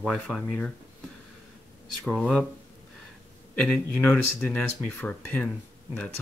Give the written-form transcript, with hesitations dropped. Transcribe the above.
Wi-Fi meter. Scroll up, and you notice it didn't ask me for a PIN that time.